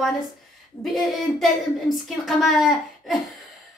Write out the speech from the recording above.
انت مسكين قما.